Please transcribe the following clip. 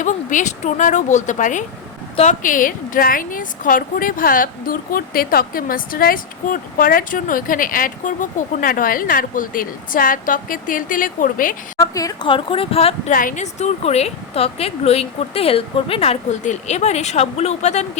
এবং বেস্ট টোনারও বলতে পারে। ত্বকের ড্রাইনেস, খড়খড়ে ভাব দূর করতে ত্বককে ময়শ্চারাইজ করার জন্য এখানে অ্যাড করব কোকোনাট অয়েল, নারকোল তেল, যা ত্বককে তেল তেলে করবে। ত্বকের খড়খড়ে ভাব, ড্রাইনেস দূর করে ত্বককে গ্লোয়িং করতে হেল্প করবে নারকোল তেল। এবারে সবগুলো উপাদানকে